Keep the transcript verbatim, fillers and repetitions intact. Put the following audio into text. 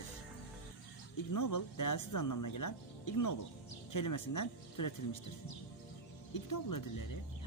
Ig Nobel, değersiz anlamına gelen ignoble kelimesinden türetilmiştir. Ig Nobel ödülleri.